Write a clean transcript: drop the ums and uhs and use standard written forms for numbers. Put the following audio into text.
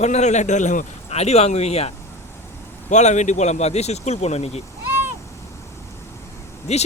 கொஞ்ச நேரம் விளையாட்டு வரலாம், அடி வாங்குவீங்க. போகலாம், வீட்டுக்கு போகலாம்ப்பா. தீஷு ஸ்கூல் போகணும் இன்னைக்கு. தீஷு.